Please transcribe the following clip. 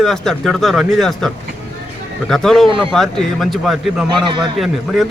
వేస్తారు, తిడతారు, అన్నీ చేస్తారు. గతంలో ఉన్న పార్టీ మంచి పార్టీ, బ్రహ్మాండ పార్టీ అని మరి.